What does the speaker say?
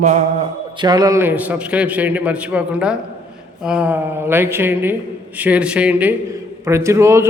మా ఛానల్ని సబ్స్క్రైబ్ చేయండి మర్చిపోకుండా, లైక్ చేయండి, షేర్ చేయండి. ప్రతిరోజు.